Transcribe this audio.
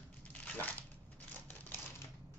No.